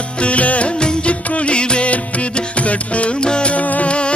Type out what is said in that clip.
நெஞ்சு குழி வேர்க்குது கட்டு மரம்.